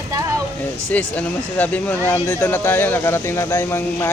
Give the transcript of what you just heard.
Eh, sis, ano masasabi mo? Nandito na tayo, nakarating na tayo mang.